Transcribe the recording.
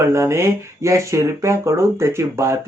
वडिलाने या शिरप्याकडून त्याची बातमी.